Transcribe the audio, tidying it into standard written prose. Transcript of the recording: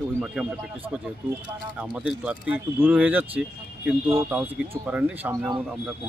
ওই মাঠে আমরা প্র্যাকটিস করি, যেহেতু আমাদের ক্লাব থেকে একটু দূর হয়ে যাচ্ছে, কিন্তু তাও তো কিচ্ছু করার নেই। সামনে আমরা।